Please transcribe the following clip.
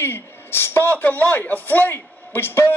Spark a light, a flame, which burns.